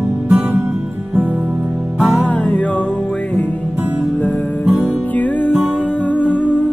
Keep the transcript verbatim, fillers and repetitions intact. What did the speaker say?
I always love you.